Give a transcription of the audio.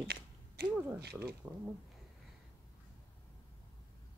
Nu, fazer o.